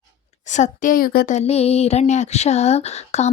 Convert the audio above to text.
ಸತ್ಯಯುಗದಲ್ಲಿ ಹಿರಣ್ಯಾಕ್ಷ.